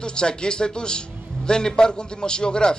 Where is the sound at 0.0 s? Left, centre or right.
Left.